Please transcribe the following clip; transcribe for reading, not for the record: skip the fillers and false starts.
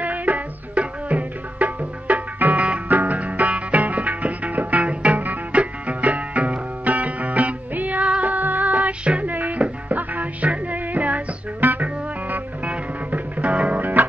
Soo celin. Miyaa shalay ahaa shalayna soo celin.